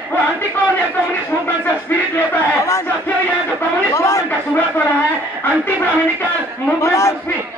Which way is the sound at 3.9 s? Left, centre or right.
Left.